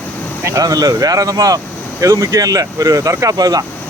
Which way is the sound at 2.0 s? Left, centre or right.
Right.